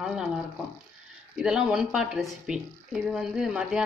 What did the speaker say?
நல்லாயிருக்கும். இதெல்லாம் one pot recipe. இது வந்து மத்தியானம்.